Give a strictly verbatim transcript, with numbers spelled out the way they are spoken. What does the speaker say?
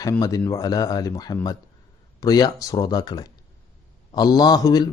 മുഹമ്മദിൻ വ അലാ ആലി മുഹമ്മദ്. പ്രിയ ശ്രോതാക്കളെ, അള്ളാഹുവിൽ.